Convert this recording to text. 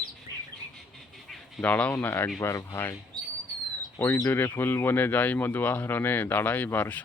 দাঁড়াও না একবার ভাই। ওই দূরে ফুলবনে যাই মধু আহরণে, দাঁড়াইবার।